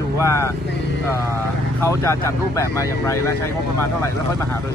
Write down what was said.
ดูว่า เขาจะจัดรูปแบบมาอย่างไรและใช้งบประมาณเท่าไหร่แล้วค่อยมาหารือ